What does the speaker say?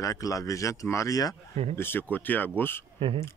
Avec la Virgin Maria de ce côté à gauche.